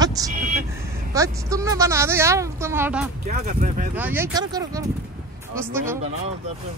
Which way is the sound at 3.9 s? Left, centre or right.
Centre.